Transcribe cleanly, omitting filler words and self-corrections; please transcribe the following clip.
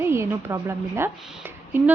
ಏನೂ ಪ್ರಾಬ್ಲಮ್ ಇಲ್ಲ. ಇನ್ನೊಂದು.